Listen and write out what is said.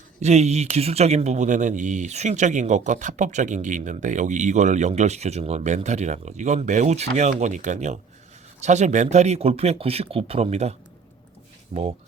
이제 이 기술적인 부분에는 이 스윙적인 것과 타법적인 게 있는데 여기 이거를 연결시켜 주는 건 멘탈이라는 거죠. 이건 매우 중요한 거니까요. 사실 멘탈이 골프의 99%입니다. 뭐.